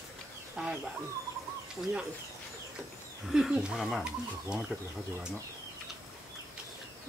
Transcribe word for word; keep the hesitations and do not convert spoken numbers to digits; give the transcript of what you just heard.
ตายแบบโอ้ย ผมทรมานหัวมันจะเกิดเขาจะว่าเนาะ